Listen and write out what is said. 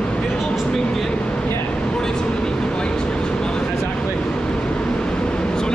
It looks minging, yeah, but it's underneath the bike, so it doesn't matter. Exactly. So